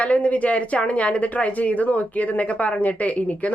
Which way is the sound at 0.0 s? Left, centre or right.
Left.